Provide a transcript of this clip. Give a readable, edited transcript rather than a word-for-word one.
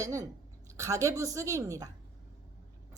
는 가계부 쓰기입니다.